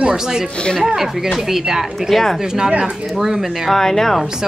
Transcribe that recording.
Horses if you're gonna feed that, because there's not enough room in there. I know. So.